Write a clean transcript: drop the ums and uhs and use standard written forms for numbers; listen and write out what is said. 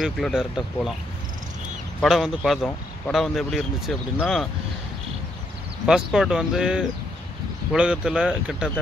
ரிவ்யூக்குள்ளே டேரெக்டாக போகலாம். படம் வந்து பார்த்தோம். படம் வந்து எப்படி இருந்துச்சு அப்படின்னா, ஃபஸ்ட் பார்ட் வந்து உலகத்தில் கிட்டத்தட்ட.